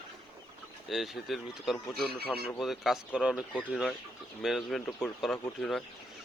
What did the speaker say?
এই শীতের ভিতরে, কারণ প্রচণ্ড ঠান্ডার মধ্যে কাজ করা অনেক কঠিন হয়, ম্যানেজমেন্টও করা কঠিন হয়।